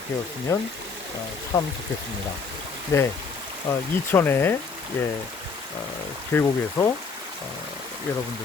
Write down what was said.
되었으면 참 좋겠습니다. 네, 이천의 계곡에서 여러분들.